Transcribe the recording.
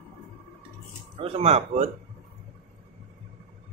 Kamu semaput.